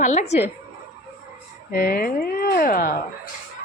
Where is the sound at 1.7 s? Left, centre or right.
Left.